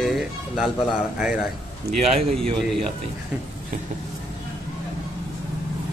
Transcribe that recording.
लाल पला आ रहा है। ये आएगा, ये वाले आते हैं।